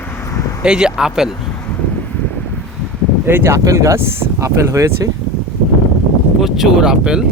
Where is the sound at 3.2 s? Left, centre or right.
Right.